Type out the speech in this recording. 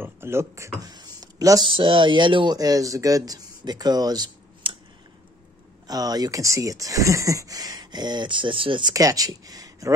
look. Plus yellow is good because you can see it. It's catchy.